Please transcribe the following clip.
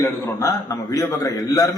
எடுக்கிறோம்னா நம்ம வீடியோ பார்க்குற எல்லாருமே.